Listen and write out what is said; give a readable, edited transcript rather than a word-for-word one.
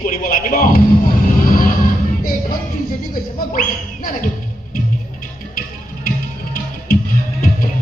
কৰিব লাগিব। এইখন জুই যদি গৈছে, মই গৈ থাকিম। নাই নাই, গৈ।